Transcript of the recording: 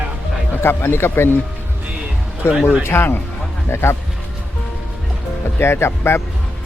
นะครับ อันนี้ก็เป็น เครื่องมือช่างนะครับ ประแจจับแป๊บ